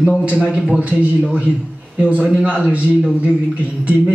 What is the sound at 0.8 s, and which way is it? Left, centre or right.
A man's voice, right.